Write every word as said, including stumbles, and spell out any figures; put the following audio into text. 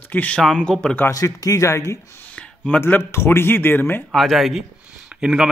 की शाम को प्रकाशित की जाएगी, मतलब थोड़ी ही देर में आ जाएगी। इनका।